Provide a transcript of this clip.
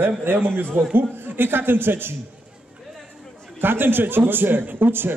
Jŏ mōm już z boku. I ka tyn trzeci? Ka tyn trzeci? Uciekł, uciekł.